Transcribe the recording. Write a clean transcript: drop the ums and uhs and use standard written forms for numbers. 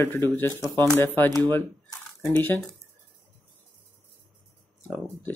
To do, just perform the FRGO condition. Oh, this.